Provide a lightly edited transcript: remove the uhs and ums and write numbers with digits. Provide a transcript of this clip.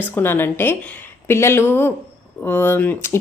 చేసుకున్నానంటే పిల్లలు.